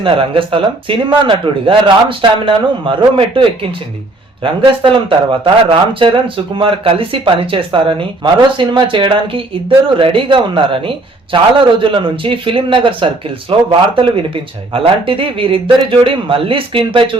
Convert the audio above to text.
రంగస్థలం cinema నటుడిగా రామ్ స్టామినాను మరో మెట్టు ఎక్కించింది. రంగస్థలం తర్వాత రామ్ చరణ్, సుకుమార్ కలిసి పనిచేస్తారని, మరో సినిమా చేయడానికి ఇద్దరు రెడీగా ఉన్నారని చాలా రోజుల నుంచి ఫిలిం నగర్ సర్కిల్స్ లో వార్తలు వినిపించాయి. అలాంటిది వీరిద్దరి జోడి మళ్లీ స్క్రీన్ పై.